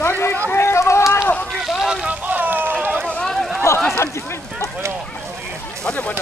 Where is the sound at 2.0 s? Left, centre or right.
Right.